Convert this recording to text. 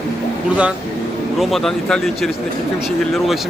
Buradan Roma'dan İtalya içerisindeki tüm şehirlere ulaşım